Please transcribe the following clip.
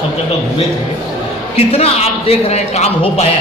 सब जगह घूमे थे, कितना आप देख रहे हैं काम हो पाया?